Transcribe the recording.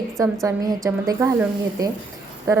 एक चमचा मी ह्याच्यामध्ये घालून घेते. तर.